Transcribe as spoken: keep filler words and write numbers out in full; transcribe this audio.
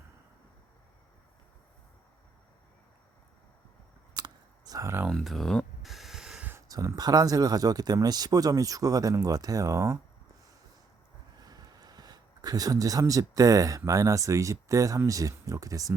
사 라운드. 저는 파란색을 가져왔기 때문에 십오 점이 추가가 되는 것 같아요. 그래서 현재 삼십 대 마이너스 이십 대 삼십 이렇게 됐습니다.